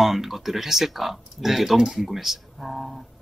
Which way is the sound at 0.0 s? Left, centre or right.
Centre.